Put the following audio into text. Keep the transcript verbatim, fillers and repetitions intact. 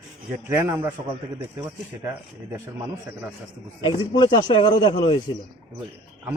যে ট্রেন্ড আমরা সকাল থেকে দেখতে পাচ্ছি, সেটা এই দেশের মানুষ সেখানে আস্তে আস্তে বুঝতে এক্সিট পোলে চারশো এগারো দেখানো হয়েছিল। এবার।